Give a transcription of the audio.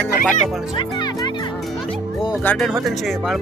પાટો પણ છે. ઓ ગાર્ડન હોતન છે બાળ.